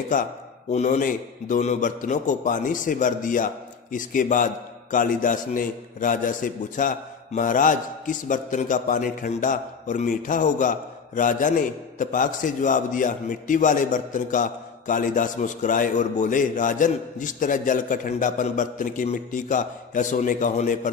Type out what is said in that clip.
का। उन्होंने दोनों बर्तनों को पानी से भर दिया। इसके बाद कालिदास ने राजा से पूछा, महाराज, किस बर्तन का पानी ठंडा और मीठा होगा? राजा ने तपाक से जवाब दिया, मिट्टी वाले बर्तन का। कालिदास मुस्कुराए और बोले, राजन, जिस तरह जल का ठंडापन बर्तन की मिट्टी का या सोने का होने पर।